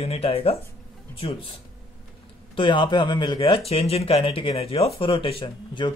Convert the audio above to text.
Unit आएगा joules. तो यहाँ पे हमें मिल गया change in kinetic energy of rotation, जो।